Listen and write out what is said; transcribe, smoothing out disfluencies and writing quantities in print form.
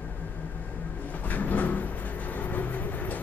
(no speech)